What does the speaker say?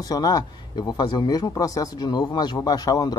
Funcionar, eu vou fazer o mesmo processo de novo, mas vou baixar o Android.